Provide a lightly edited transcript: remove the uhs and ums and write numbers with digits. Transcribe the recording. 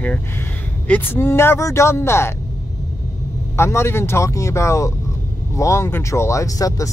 Here. It's never done that. I'm not even talking about launch control. I've set the